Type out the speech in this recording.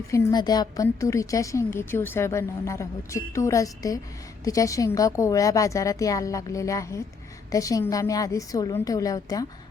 टिफिनमध्ये आपण तुरीच्या शेंगेची उसळ बनवणार आहोत. जी तूर असते तिच्या शेंगा कोवळ्या बाजारात यायला लागलेल्या आहेत. त्या शेंगा मी आधीच सोलून ठेवल्या होत्या.